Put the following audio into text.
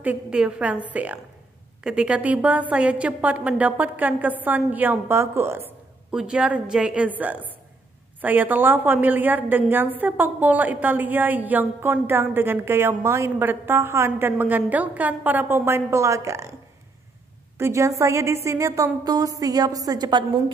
Defensif. Ketika tiba, saya cepat mendapatkan kesan yang bagus, ujar Jay Idzes. Saya telah familiar dengan sepak bola Italia yang kondang dengan gaya main bertahan dan mengandalkan para pemain belakang. Tujuan saya di sini tentu siap secepat mungkin.